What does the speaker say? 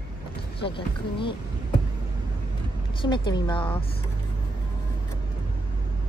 じゃあ逆に閉めてみます。